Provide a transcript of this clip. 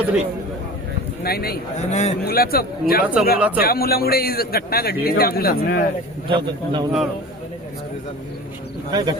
नाही, मुलाचं. मुलाचं. ज्या मुलामुळे ही घटना घडली त्या मुलाचं. काय?